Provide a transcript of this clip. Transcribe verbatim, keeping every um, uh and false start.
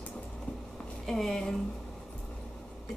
And